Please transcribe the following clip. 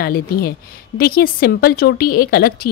लेती हैं। देखिए, सिंपल चोटी एक अलग चीज़।